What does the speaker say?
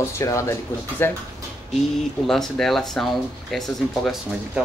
Posso tirar ela dali quando eu quiser. E o lance dela são essas empolgações. Então,